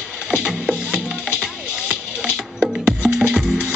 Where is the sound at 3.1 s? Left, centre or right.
Centre.